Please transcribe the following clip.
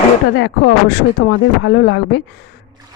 ভিডিওটা দেখো, অবশ্যই তোমাদের ভালো লাগবে।